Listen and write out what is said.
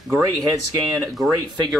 Great head scan, great figure